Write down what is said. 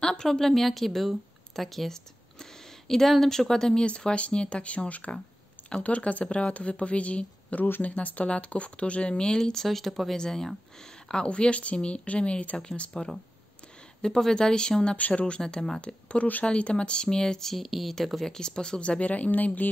A problem jaki był, tak jest. Idealnym przykładem jest właśnie ta książka. Autorka zebrała tu wypowiedzi różnych nastolatków, którzy mieli coś do powiedzenia. A uwierzcie mi, że mieli całkiem sporo. Wypowiadali się na przeróżne tematy. Poruszali temat śmierci i tego, w jaki sposób zabiera im najbliższych.